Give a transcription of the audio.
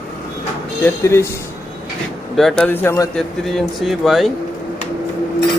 33 ডয়ারটা দিচ্ছি আমরা 33 inch by.